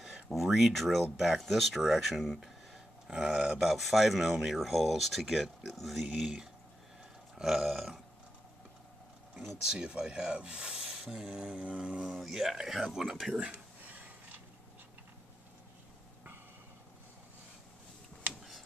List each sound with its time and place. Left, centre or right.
0.3 s speech: centre
1.1 s speech: centre
1.4 s speech: centre
7.3 s speech: centre
9.7 s speech: centre
12.1 s speech: centre
13.4 s a sound: right